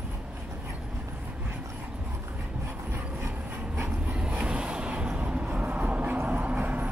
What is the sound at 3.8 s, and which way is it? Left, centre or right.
Vehicle, right.